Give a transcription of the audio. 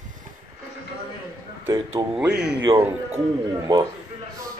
Ettei tuu liian kuuma.